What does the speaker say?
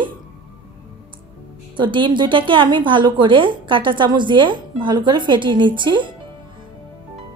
তো ডিম দুইটাকে আমি ভালো করে কাঁটা চামচ দিয়ে ভালো করে ফেটিয়ে নিচ্ছি।